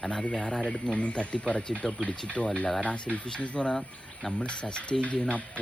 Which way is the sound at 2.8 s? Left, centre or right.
Left.